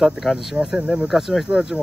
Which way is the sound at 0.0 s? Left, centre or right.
Centre.